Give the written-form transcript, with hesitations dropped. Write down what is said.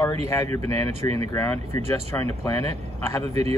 Already have your banana tree in the ground. If you're just trying to plant it, I have a video.